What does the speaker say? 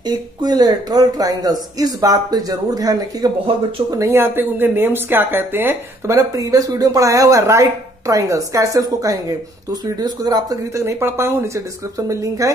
Equilateral triangles. इस बात पे जरूर ध्यान रखिएगा, बहुत बच्चों को नहीं आते उनके नेम्स क्या कहते हैं, तो मैंने प्रीवियस वीडियो में पढ़ाया हुआ है राइट ट्राइंगल्स कैसे उसको कहेंगे, तो उस वीडियो को अगर आप तक अभी तक नहीं पढ़ पाए हो, नीचे डिस्क्रिप्शन में लिंक है।